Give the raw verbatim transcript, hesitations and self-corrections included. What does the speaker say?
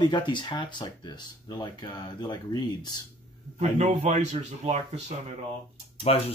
You got these hats like this. They're like uh, they're like reeds. With no visors to block the sun at all. Visors.